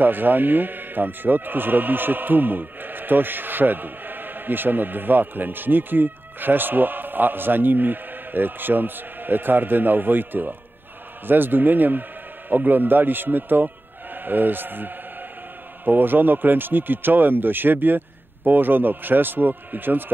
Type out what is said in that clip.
Kazaniu tam w środku zrobił się tumult. Ktoś szedł. Niesiono dwa klęczniki, krzesło, a za nimi ksiądz kardynał Wojtyła. Ze zdumieniem oglądaliśmy to. Położono klęczniki czołem do siebie, położono krzesło i ksiądz